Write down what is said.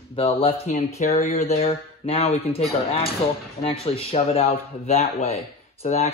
The left-hand carrier there. Now we can take our axle and actually shove it out that way. So the